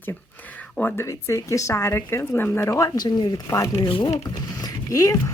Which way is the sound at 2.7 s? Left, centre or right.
Left.